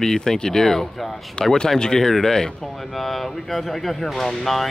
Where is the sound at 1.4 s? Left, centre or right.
Left.